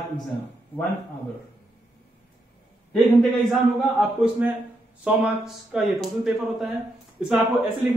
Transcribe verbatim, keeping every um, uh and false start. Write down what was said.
Exam one hour, एक घंटे का एग्जाम होगा। आपको इसमें सौ मार्क्स का ये टोटल पेपर होता है। इसमें आपको ऐसे लिखना।